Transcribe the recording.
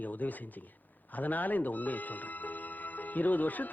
உதவி செஞ்சீங்க. அதனால இந்த உண்மையை சொல்றேன். 20 வருஷத்துக்கு.